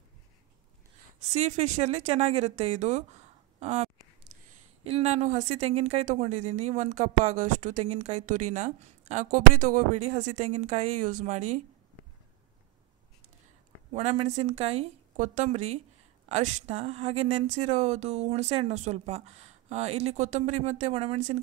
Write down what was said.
Sea ಫಿಶಲ್ಲಿ ಚೆನ್ನಾಗಿರುತ್ತೆ ಇದು. ಇಲ್ಲಿ ನಾನು ಹಸಿ ತೆಂಗಿನಕಾಯಿ ತೊಗೊಂಡಿದ್ದೀನಿ, 1 ಕಪ್ ಆಗೋಷ್ಟು ತೆಂಗಿನಕಾಯಿ ತುರಿನ. ಕೊಬ್ಬರಿ ತೊಗೋಬೇಡಿ, ಹಸಿ ತೆಂಗಿನಕಾಯಿ ಯೂಸ್ ಮಾಡಿ. ಒಣಮೆಣಸಿನ್ಕಾಯಿ, ಕೊತ್ತಂಬರಿ, ಅರಿಶಿನ, ಹಾಗೆ ನೆನೆಸಿರೋದು ಹುಣಸೆಹಣ್ಣು ಸ್ವಲ್ಪ. ಇಲ್ಲಿ ಕೊತ್ತಂಬರಿ ಮತ್ತು ಒಣಮೆಣಸಿನ್ಕಾಯಿ.